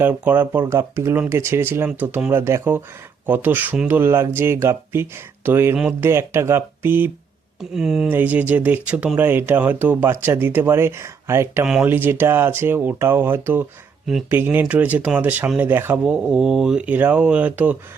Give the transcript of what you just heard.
করার পর গাপ্পিগুলোকে ছেড়েছিলাম। তো তোমরা দেখো কত সুন্দর লাগছে এই গাপ্পি। তো এর মধ্যে একটা গাপ্পি এই যে যে দেখছো তোমরা, এটা হয়তো বাচ্চা দিতে পারে। আর একটা মলি যেটা আছে ওটাও হয়তো প্রেগনেন্ট রয়েছে, তোমাদের সামনে দেখাবো। ও এরাও হয়তো।